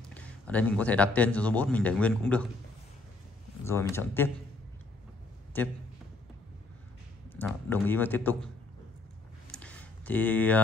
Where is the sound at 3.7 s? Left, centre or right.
Centre.